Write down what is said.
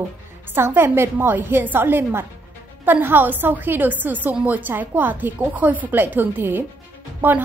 Sáng vẻ mệt mỏi hiện rõ lên mặt. Tần Hạo sau khi được sử dụng một trái quả thì cũng khôi phục lại thương thế. Bọn.